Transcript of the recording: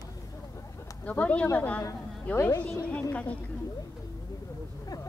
上り尾花よえしん変化菊。